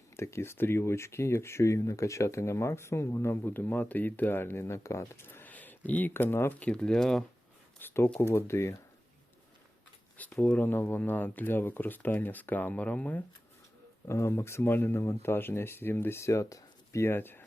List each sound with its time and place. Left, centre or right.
0.2 s speech: left
6.6 s speech: centre
7.8 s speech: left
10.4 s speech: left
14.1 s speech: left
17.1 s speech: left